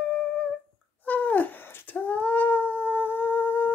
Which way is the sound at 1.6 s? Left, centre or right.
Left.